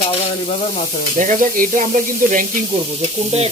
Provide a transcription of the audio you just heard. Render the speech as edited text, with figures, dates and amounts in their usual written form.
বাজার মাছের। দেখা যাক, এটা আমরা কিন্তু র্যাঙ্কিং করবো যে কোনটা।